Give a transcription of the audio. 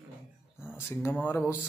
हाँ, सिंघम हमारा बहुत।